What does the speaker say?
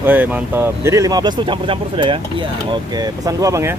Wih, mantap. Jadi 15 tuh campur-campur sudah ya? Iya. Oke, pesan dua Bang ya?